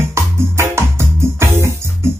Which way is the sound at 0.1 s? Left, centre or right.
Right.